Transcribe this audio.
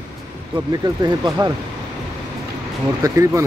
तो अब निकलते हैं बाहर और तकरीबन।